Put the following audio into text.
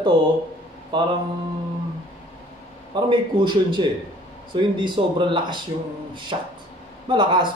Ito, parang may cushion siya eh. So hindi sobrang lakas yung shock. Malakas.